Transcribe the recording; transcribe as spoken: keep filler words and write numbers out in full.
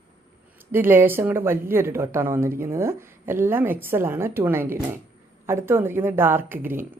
ഇത് ലേശം കൂടെ വലിയൊരു ഡോട്ടാണ് വന്നിരിക്കുന്നത്. എല്ലാം എക്സൽ ആണ്, to ninety nine. അടുത്ത് വന്നിരിക്കുന്നത് ഡാർക്ക് ഗ്രീൻ.